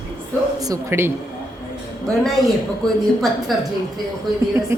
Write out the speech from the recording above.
શું? સુખડી. બનાવીએ પણ કોઈ દિવસ પથ્થર જેવી થઈ, કોઈ દિવસ.